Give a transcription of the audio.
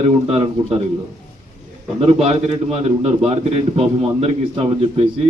ఉంటారు అనుకుంటారు వీళ్ళు. అందరూ భారతిరెడ్డి మాదిరి ఉండరు. భారతిరెడ్డి పాపం అందరికీ ఇస్తామని చెప్పేసి.